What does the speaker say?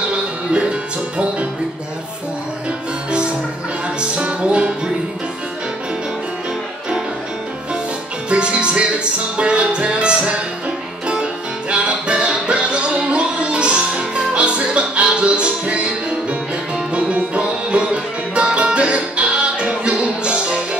Lips upon a midnight flight, something like a summer breeze. I think she's headed somewhere down south, down a bad Baton Rouge. I said, but I just can't remember no number that I can use.